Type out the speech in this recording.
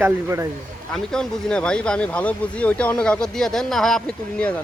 কালি পাঠাইবি। আমি কেমন বুঝি না ভাই, বা আমি ভালো বুঝি, ওইটা অন্য কাউকে দিয়ে দেন, না হয় আপনি তুলে নিয়ে যান।